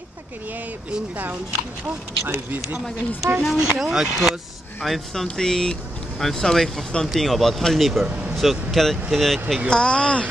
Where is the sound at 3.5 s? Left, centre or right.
Centre.